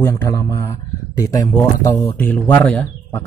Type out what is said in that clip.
yang udah lama di tembok atau di luar ya.